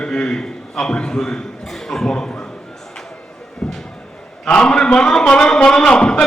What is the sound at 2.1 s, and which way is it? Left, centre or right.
Speech, centre.